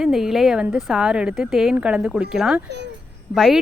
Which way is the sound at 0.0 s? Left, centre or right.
Centre.